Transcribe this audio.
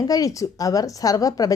കഴിച്ചു. അവർ സർവ്വപ്രപഞ്ച.